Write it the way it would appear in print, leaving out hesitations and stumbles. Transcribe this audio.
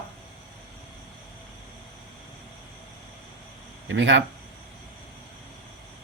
เห็นไหมครับ